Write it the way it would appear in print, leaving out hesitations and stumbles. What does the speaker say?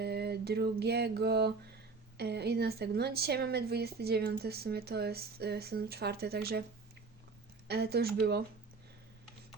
Drugiego, 11. No dzisiaj mamy 29, w sumie to jest sezon czwarty, także to już było.